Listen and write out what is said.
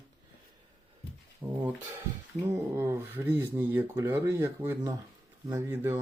От. Ну, різні є кольори, як видно на відео.